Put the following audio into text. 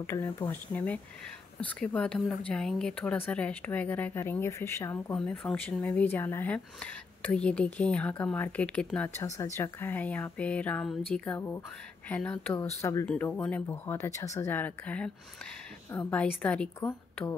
Hotel में पहुंचने में। उसके बाद हम लोग जाएंगे, थोड़ा सा रेस्ट वगैरह करेंगे, फिर शाम को हमें फंक्शन में भी जाना है। तो ये देखिए यहाँ का मार्केट कितना अच्छा सज रखा है। यहाँ पे राम जी का वो है ना, तो सब लोगों ने बहुत अच्छा सजा रखा है 22 तारीख को। तो।